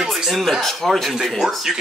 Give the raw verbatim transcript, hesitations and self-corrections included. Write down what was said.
It's in the charging case. Work, you can.